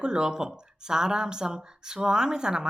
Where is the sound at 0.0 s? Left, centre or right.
Centre.